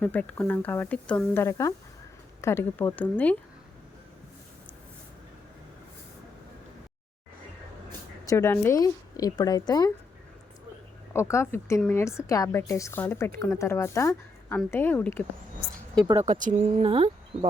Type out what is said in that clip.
పెట్టుకున్నాం కాబట్టి తొందరగా కరిగిపోతుంది. చూడండి, ఇప్పుడైతే ఒక 15 మినిట్స్ క్యాప్ పెట్టేసుకోవాలి. పెట్టుకున్న తర్వాత అంతే ఉడికి. ఇప్పుడు ఒక చిన్న.